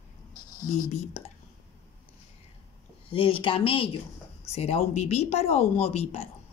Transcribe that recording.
Vivíparo. El camello, ¿será un vivíparo o un ovíparo?